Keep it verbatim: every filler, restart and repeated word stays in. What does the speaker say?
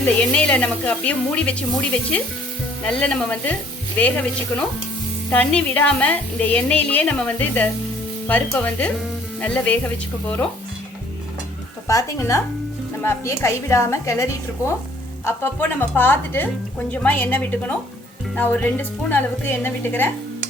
இந்த எண்ணெயில் நமக்கு அப்படியே மூடி வச்சு மூடி வச்சு நல்லா நம்ம வந்து வேக வச்சுக்கணும். தண்ணி விடாமல் இந்த எண்ணெயிலேயே நம்ம வந்து இந்த பருப்பை வந்து நல்லா வேக வச்சுக்க போகிறோம். இப்போ பார்த்தீங்கன்னா நம்ம அப்படியே கைவிடாமல் கிளறிட்டு இருக்கோம். அப்பப்போ நம்ம பார்த்துட்டு கொஞ்சமாக எண்ணெய் விட்டுக்கணும். நான் ஒரு ரெண்டு ஸ்பூன் அளவுக்கு எண்ணெய் விட்டுக்கிறேன்.